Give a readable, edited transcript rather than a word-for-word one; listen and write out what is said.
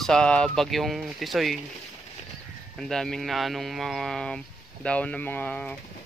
Sa Bagyong Tisoy, ang daming naanong mga dahon ng mga.